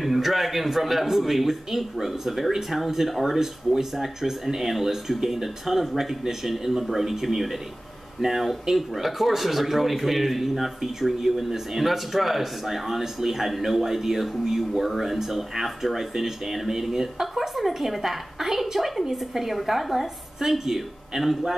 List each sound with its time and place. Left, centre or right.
0.0 s speech: centre
7.1 s speech: centre
20.3 s speech: centre